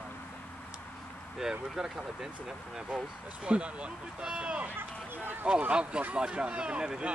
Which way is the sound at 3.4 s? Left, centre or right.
Right.